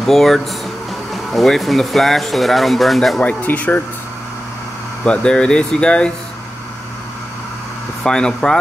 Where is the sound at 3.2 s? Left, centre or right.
Centre.